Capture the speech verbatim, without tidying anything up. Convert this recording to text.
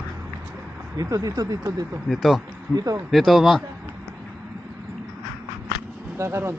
Dito, dito, dito, dito. Dito. Dito. Dito, ma. Punta ka ron.